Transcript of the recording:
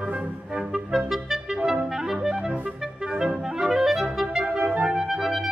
(no speech)